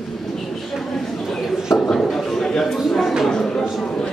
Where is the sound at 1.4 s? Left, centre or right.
Centre.